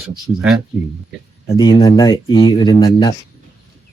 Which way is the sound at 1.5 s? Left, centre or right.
Centre.